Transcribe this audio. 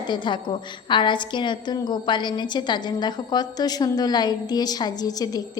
থাকো। আর আজকে নতুন গোপাল এনেছে, তার জন্য দেখো কত সুন্দর লাইট দিয়ে সাজিয়েছে দেখতে।